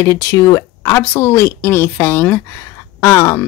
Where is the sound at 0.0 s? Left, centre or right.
Left.